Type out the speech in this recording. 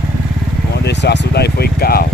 Quando esse açude aí foi cavado.